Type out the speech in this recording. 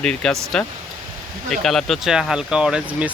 কাজটা। এই কালারটা হচ্ছে হালকা অরেঞ্জ।